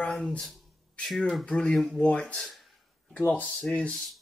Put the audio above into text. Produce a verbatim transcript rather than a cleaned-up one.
And pure brilliant white gloss is.